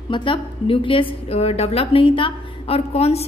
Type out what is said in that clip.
मतलब nucleus develop नहीं था। और कौन सी